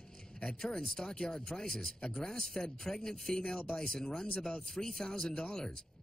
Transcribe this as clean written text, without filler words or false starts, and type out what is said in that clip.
At current stockyard prices, a grass-fed pregnant female bison runs about $3,000.